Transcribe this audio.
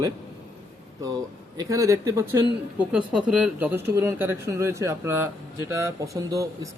তো এখানে দেখতে পাচ্ছেন পোখরাজ পাথরের যথেষ্ট পরিমাণ কালেকশন রয়েছে। আপনারা যেটা পছন্দ।